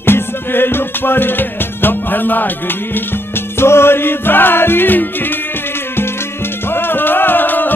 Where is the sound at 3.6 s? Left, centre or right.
Left.